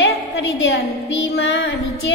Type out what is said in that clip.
કરી દેવાનું. પીમાં નીચે.